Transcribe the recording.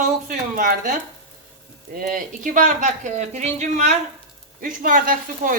Tavuk suyum vardı. 2 bardak pirincim var. 3 bardak su koydum.